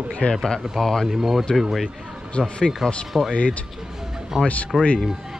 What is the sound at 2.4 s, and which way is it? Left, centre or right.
Speech, centre.